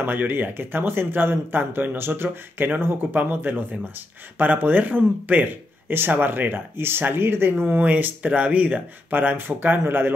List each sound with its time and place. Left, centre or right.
0.0 s speech: right